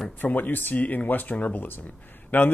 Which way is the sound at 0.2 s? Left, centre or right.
Left.